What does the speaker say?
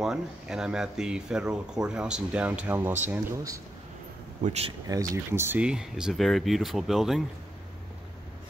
And I'm at the federal courthouse in downtown Los Angeles, which, as you can see, is a very beautiful building.